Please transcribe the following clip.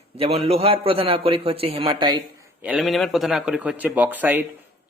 যেমন লোহার প্রধান আকরিক হচ্ছে হেমাটাইট, অ্যালুমিনিয়ামের প্রধান আকরিক হচ্ছে বক্সাইট।